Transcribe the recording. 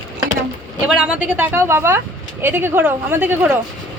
এবার আমার দিকে তাকাও বাবা, এদিকে ঘোরো, আমার দিকে ঘোরো।